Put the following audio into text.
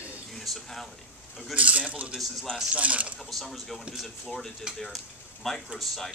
municipality. A good example of this is last summer, a couple summers ago, when Visit Florida did their microsite.